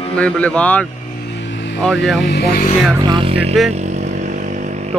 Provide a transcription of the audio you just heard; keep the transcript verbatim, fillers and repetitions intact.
Main boulevard और ये हम पहुंच चुके हैं आसान स्ट्रीट पे। तो।